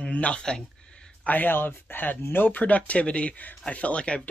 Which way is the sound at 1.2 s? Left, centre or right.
Left.